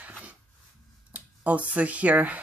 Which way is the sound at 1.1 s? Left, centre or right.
Centre.